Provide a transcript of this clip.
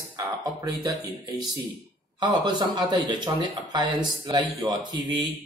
are operated in AC. How about some other electronic appliances like your TV?